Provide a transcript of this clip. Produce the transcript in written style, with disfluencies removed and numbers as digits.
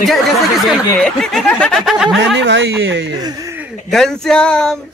जैसे किसका? मैं नहीं भाई, ये है ये। घनश्याम।